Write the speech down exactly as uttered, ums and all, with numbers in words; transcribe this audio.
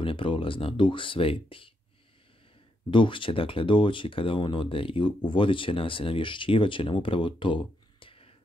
Neprolazna, Duh Sveti. Duh će dakle doći kada on ode i uvodit će nas i navješćivat će nam upravo to.